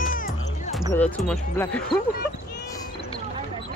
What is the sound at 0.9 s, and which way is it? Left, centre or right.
Speech, centre.